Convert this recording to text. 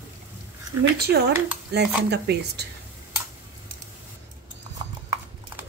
मिर्ची और लहसुन का पेस्ट।